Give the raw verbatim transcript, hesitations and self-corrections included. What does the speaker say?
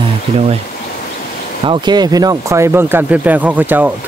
ພີ່ນ້ອງເອີຍ ໂອເຄພີ່ນ້ອງ ຄອຍເບິ່ງການປ່ຽນແປງຂອງເຂົາເຈົ້າ.